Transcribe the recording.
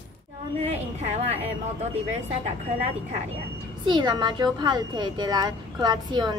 In Taiwan è molto diversa da quella d'Italia. Sì, la maggior parte della colazione.